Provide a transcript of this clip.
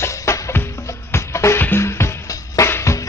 (no speech)